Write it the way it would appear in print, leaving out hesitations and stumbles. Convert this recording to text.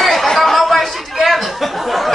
I got my white shit together.